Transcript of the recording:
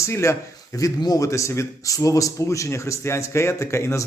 Зусилля відмовитися від словосполучення християнська етика і назвати.